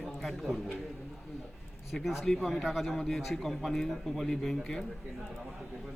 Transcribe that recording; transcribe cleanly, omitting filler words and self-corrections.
Add করব। Second slip আমি টাকা জমা দিয়েছি কোম্পানির পূবালী ব্যাংকের।